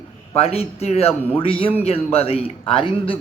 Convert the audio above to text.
படித்திட முடியும் என்பதை அறிந்து.